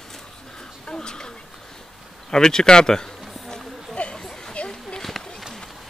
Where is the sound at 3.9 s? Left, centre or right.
Left.